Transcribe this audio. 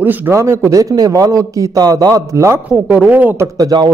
और इस ड्रामे को देखने वालों की तादाद लाखों करोड़ों तक तजावुज़।